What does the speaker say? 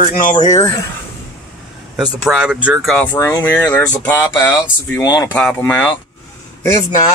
Curtain over here. There's the private jerk-off room here. There's the pop-outs if you want to pop them out. If not,